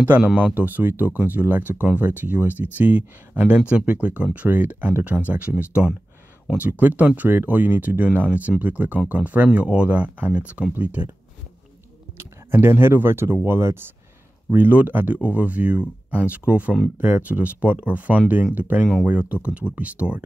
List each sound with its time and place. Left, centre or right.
0.6 s speech: right
12.4 s speech: right
14.5 s speech: right